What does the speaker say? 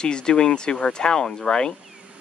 She's doing to her talons, right?